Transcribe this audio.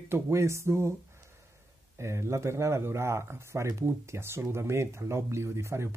Detto questo, la Ternana dovrà fare punti assolutamente, ha l'obbligo di fare